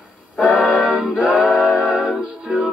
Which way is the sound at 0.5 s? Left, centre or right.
Right.